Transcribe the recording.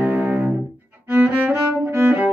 (no speech)